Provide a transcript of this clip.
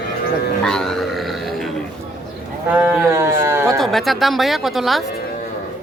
কত বেচার দাম ভাইয়া, কত লাস্ট?